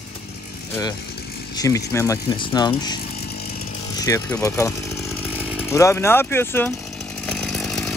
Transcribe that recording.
Çim biçme makinesini almış. Bir şey yapıyor bakalım. Uğur abi ne yapıyorsun?